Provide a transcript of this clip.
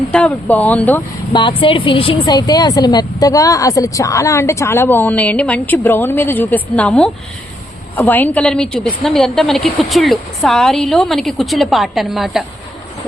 ఎంత బాగుందో. Back side finishings అయితే అసలు మెత్తగా, అసలు చాలా అంటే చాలా బాగున్నాయండి. మంచి బ్రౌన్ మీద చూపిస్తున్నాము, వైన్ కలర్ మీద చూపిస్తున్నాం. ఇదంతా మనకి కుచ్చుళ్ళు, సారీలో మనకి కుచ్చుళ్ళ పార్ట్ అనమాట.